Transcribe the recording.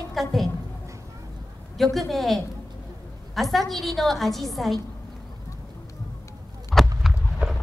歌展、玉名朝霧のアジサイ。